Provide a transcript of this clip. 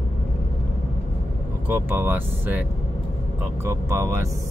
Okopava se, okopava.